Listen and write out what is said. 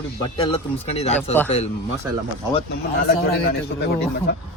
ಬಟ್ಟೆ ಎಲ್ಲ ತುಂಬಿಸ್ಕೊಂಡಿದ್ದು 6,000 ರೂಪಾಯಿ. ಮೋಸ ಇಲ್ಲ. ಅವತ್ತು ನಮ್ಮ ನಾಲ್ಕು ಜೋಡಿ ನಾನು ಎಷ್ಟು ರೂಪಾಯಿ ಕೊಟ್ಟಿದ್ದು ಮಚ್ಚ?